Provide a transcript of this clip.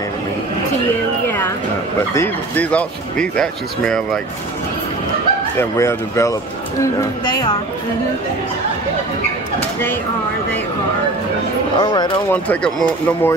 To me. To you, yeah. Yeah, but these actually smell like they're well developed. Mm-hmm. Yeah. They are. Mm-hmm. They are. All right, I don't want to take up no more.